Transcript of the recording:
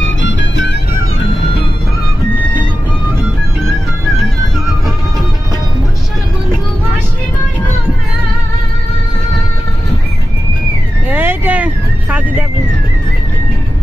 এইটে সাজি দেবু।